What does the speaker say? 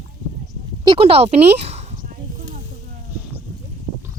పీక్కుంటావు పిన్ని?